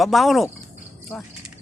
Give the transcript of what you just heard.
เบาๆ ลูก